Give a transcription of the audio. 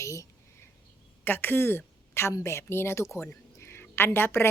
ก็คือทำแบบนี้นะทุกคน อันดับแร